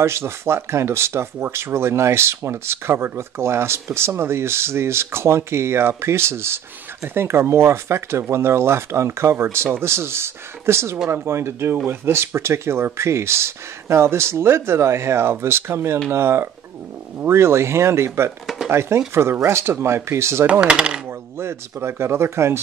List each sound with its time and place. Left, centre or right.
0.0 s speech: right
20.6 s speech: centre
21.4 s speech: right